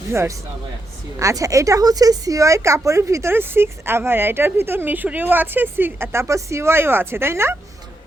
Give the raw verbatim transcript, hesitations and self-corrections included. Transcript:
আচ্ছা, এটা হচ্ছে সিওয়াই কাপড়ের ভিতরে সিক্স আভায়া। এটার ভিতর মিশরীয় আছে, তারপর সিওয়াইও আছে, তাই না?